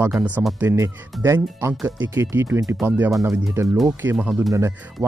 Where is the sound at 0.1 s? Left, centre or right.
Centre.